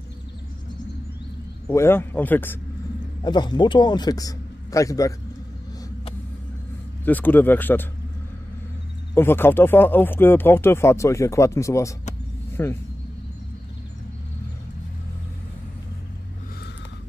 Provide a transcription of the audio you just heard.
OR und Fix. Einfach Motor und Fix. Reichenberg. Das ist gute Werkstatt. Und verkauft auch aufgebrauchte Fahrzeuge, Quad und sowas.